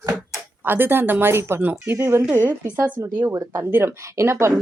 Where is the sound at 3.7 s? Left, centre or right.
Right.